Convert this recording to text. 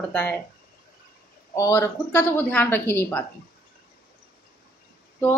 पड़ता है और ख़ुद का तो वो ध्यान रख ही नहीं पाती। तो।